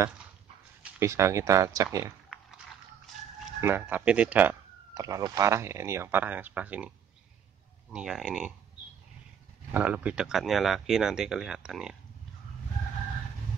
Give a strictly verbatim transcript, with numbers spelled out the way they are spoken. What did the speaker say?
Bisa kita cek ya. Nah, tapi tidak terlalu parah ya. Ini yang parah yang sebelah sini. Ini ya, ini. Kalau lebih dekatnya lagi nanti kelihatan ya.